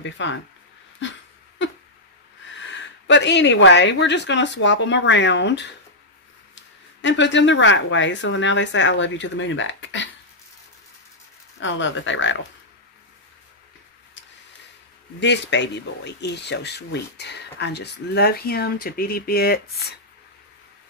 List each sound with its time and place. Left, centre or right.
0.0 s speech: left
2.5 s speech: left
7.0 s speech: left
11.6 s speech: left
15.1 s speech: left